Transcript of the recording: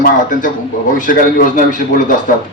त्यांच्या भविष्यकालीन योजनाविषयी बोलत असतात.